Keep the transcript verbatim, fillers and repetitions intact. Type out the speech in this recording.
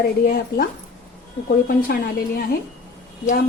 Ready आहे आपला. उकळी पण छान आलेली आहे. या.